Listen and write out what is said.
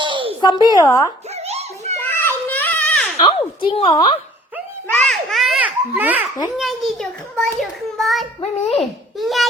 ซอมบี้เหรอ ไม่ใช่แม่ เอ้า จริงเหรอ แม่แม่แม่นี่ไงอยู่ข้างบนอยู่ข้างบน ไม่มี นี่ไง